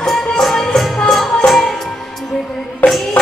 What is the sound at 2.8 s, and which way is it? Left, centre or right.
Music, left.